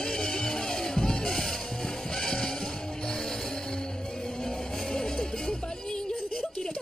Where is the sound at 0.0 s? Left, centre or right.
Centre.